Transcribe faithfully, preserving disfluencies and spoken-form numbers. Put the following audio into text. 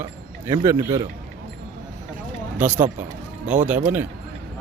ఏం పేరు నీ పేరు? దస్తప్ప. బాగోతాయి పని?